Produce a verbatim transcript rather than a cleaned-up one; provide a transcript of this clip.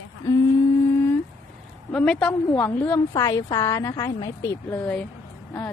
อืม มันไม่ต้องห่วงเรื่องไฟฟ้านะคะ เห็นไหมติดเลยเออ